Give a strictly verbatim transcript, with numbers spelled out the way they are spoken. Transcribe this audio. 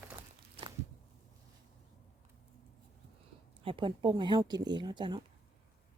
ให้เพิ่นปรุงให้เฮากินเองเนาะจ้ะเนาะ